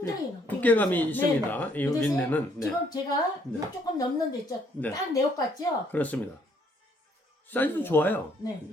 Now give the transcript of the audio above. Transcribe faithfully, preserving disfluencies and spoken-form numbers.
굉장히 두께감이 있습니다. 이 그 대신에 린넨은 네. 지금 제가 네. 육 조금 넘는데 있죠. 네. 딱 내 옷 같죠? 그렇습니다. 사이즈도 좋아요. 네.